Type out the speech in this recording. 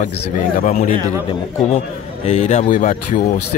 Abawagizi be nga bamulindiridde mu kkubo, era bwe batyo.